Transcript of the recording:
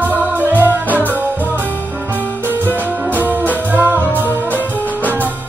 And I want too long.